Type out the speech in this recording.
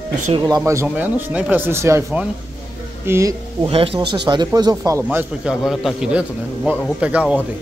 Um celular mais ou menos, nem precisa ser iPhone. E o resto vocês fazem. Depois eu falo mais, porque agora tá aqui dentro, né? Eu vou pegar a ordem.